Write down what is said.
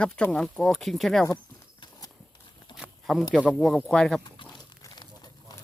ครับช่องอังกอร์คิงชาแนลครับ ทำเกี่ยวกับวัวกับควายครับ